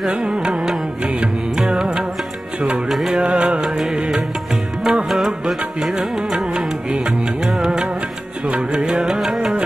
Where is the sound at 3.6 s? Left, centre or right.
Centre.